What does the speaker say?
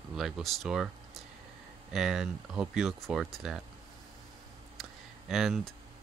Lego store, and hope you look forward to that. And